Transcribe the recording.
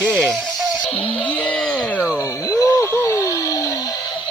เย้วู้ฮู้